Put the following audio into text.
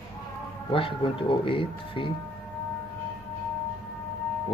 1.08 في.